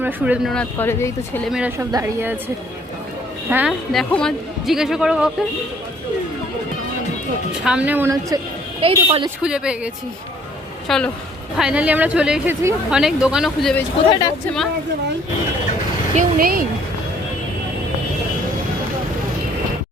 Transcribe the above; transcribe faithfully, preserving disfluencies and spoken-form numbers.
আমরা সুরেন্দ্রনাথ কলেজে, এই তো ছেলেমেয়েরা সব দাঁড়িয়ে আছে। হ্যাঁ দেখো মা, জিজ্ঞাসা করো কাউকে। সামনে মনে হচ্ছে, এই তো কলেজ খুঁজে পেয়ে গেছি। চলো ফাইনালি আমরা চলে এসেছি। অনেক দোকানও খুঁজে পেয়েছি। কোথায় ডাকছে মা? কেউ নেই।